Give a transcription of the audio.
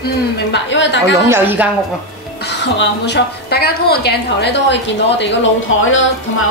嗯，明白，因為大家我擁有依間屋咯。係嘛，冇錯，大家通過鏡頭咧都可以見到我哋個露台啦，同埋。